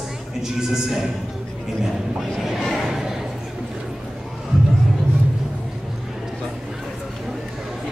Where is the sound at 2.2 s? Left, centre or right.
Centre.